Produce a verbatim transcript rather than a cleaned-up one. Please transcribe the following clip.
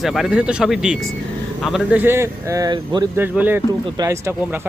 বাইরের দেশে তো সবই ডিস্ক, আমাদের দেশে গরিব দেশ বলে একটু প্রাইসটা কম রাখা।